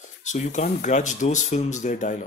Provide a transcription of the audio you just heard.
So you can't grudge those films their dialogue.